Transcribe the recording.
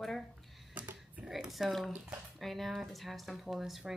Water. All right, so right now I just have some Poland Spring.